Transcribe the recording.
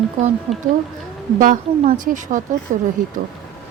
অঙ্কন হতো বাহু মাঝে সতত রহিত।